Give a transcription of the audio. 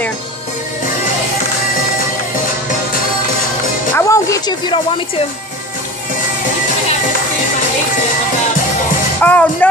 There. I won't get you if you don't want me to. Oh, no.